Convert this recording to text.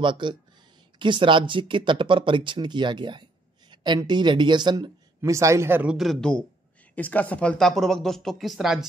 किस राज्य के तट पर परीक्षण किया गया है? Anti radiation missile है रुद्र 2, इसका सफलतापूर्वक दोस्तों किस राज्य